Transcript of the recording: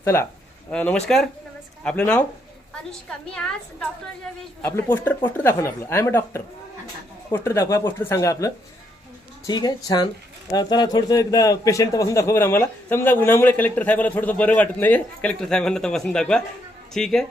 चला, नमस्कार. नमस्कार. आपलं नाव? अनुष्का. मी आज डॉक्टरच्या वेशभूषेत. आपलं पोस्टर दाखवा ना आपलं. I am a doctor poster दाखवा, पोस्टर सांगा आपलं. ठीक आहे, छान. चला, थोडंसं एकदा पेशंट तपासून दाखवा बरं आम्हाला. समजा उन्हामुळे कलेक्टर साहेबाला थोडंसं बरं वाटत नाही, कलेक्टर साहेबांना तपासून दाखवा. ठीक आहे.